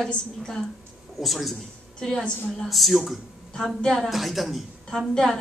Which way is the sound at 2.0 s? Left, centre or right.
Centre.